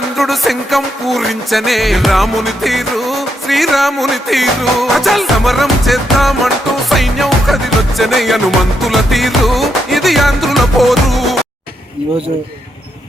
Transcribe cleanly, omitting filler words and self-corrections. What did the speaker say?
చంద్రుడు శంఖం పూరించనే రాముని తీరు శ్రీరాముని తీరు. అచల్ సమరం చేద్దామంటూ సైన్యం కదిలొచ్చనే హనుమంతుల తీరు, ఇది ఆంధ్రుల పోరు. ఈరోజు.